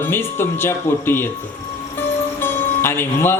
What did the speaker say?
मीच तुमच्या पोटी येतो. आणि मग.